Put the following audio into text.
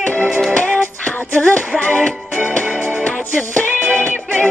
It's hard to look right at you, baby.